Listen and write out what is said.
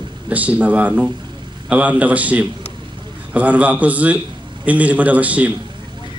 Ndashima abantu ndabashima, abantu bakoze imirimo ndabashima.